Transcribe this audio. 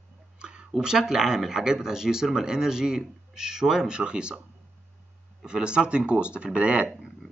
وبشكل عام الحاجات بتاع ال geothermal energy شوية مش رخيصة في ال starting cost في البدايات.